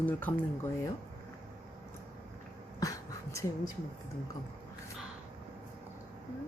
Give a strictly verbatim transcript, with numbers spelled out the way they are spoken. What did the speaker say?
눈을 감는 거예요? 제 음식 먹을 때 눈 감아.